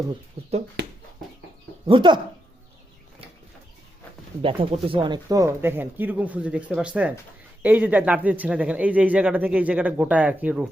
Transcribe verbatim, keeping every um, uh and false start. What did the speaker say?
ঘুরতো ঘুরতো, ব্যথা করতেছে অনেক তো। দেখেন কীরকম ফুলছে, দেখতে পাচ্ছেন? এই যে দাঁড়তে দিচ্ছে না, দেখেন এই যে এই জায়গাটা থেকে এই জায়গাটা গোটা আর কি।